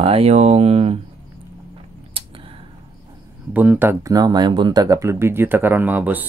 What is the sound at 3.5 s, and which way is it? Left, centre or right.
Speech, centre.